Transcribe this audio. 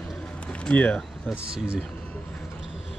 Yeah, that's easy.